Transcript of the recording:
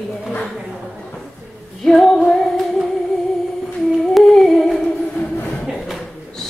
Your way.